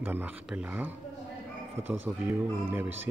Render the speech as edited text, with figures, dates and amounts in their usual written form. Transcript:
The Machpelah, for those of you who never seen.